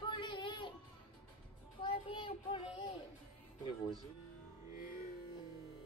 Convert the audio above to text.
Bully? Why being bully? 이게 뭐지?